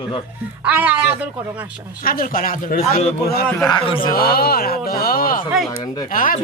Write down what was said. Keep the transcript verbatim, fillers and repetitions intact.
আয় আয়, আদর করো, আসো আসো। আদর কর, আদর কর, আদর করো, আদর করো। আদর। লাগান রে। হ্যাঁ।